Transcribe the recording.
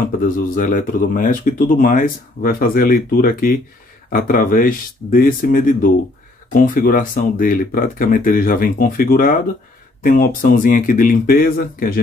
Lâmpadas, os eletrodomésticos e tudo mais, vai fazer a leitura aqui através desse medidor. Configuração dele, praticamente ele já vem configurado. Tem uma opçãozinha aqui de limpeza, que a gente